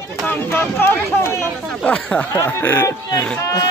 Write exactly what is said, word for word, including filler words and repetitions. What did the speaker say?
Come, come, come, come, come.